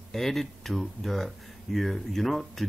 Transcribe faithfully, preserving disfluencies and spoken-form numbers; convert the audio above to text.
Added to the you, you know to.